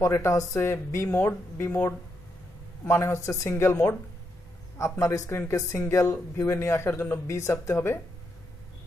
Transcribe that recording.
পরেরটা হচ্ছে B mode. B mode মানে হচ্ছে সিঙ্গেল মোড। আপনার স্ক্রিনকে সিঙ্গেল ভিউয়ে নিয়ে আসার জন্য বি চাপতে হবে।